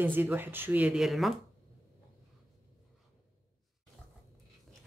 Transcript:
نزيد واحد شوية ديال الماء.